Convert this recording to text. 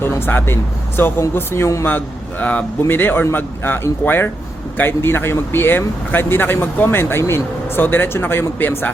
Tulong sa atin. So kung gusto niyo bumili or mag-inquire, kahit hindi na kayo mag-PM, kahit hindi na kayo mag-comment, I mean, so diretso na kayo mag-PM sa